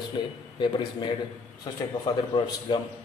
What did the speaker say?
Paper is made, such type of other products, gum.